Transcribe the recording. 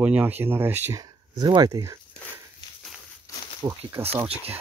Боняхи нарешті. Зривайте їх. Ох, які красавчики.